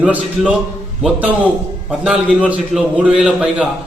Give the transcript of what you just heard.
యూనివర్సిటీలో మొత్తము 14 యూనివర్సిటీలో 3000 పైగా.